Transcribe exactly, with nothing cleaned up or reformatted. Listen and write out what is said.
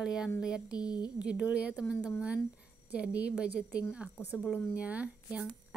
Kalian lihat di judul ya teman-teman. Jadi budgeting aku sebelumnya yang